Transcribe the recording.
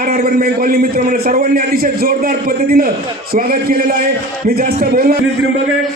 Urban bank colony मित्र मंडळ सर्वांनी अतिशय जोरदार पद्धतीनं स्वागत केलेलं आहे. मी जास्त बोलणार नाही, त्र्यंबके.